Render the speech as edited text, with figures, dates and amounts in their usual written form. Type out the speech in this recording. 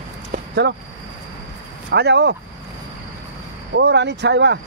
चलो आ जाओ। ओ रानी छाईवा।